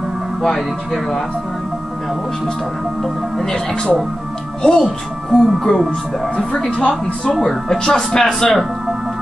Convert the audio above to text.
Why, didn't you get her last time? No, she was still in that building. And there's Exor. Halt! Who goes there? It's a freaking talking sword! A trespasser!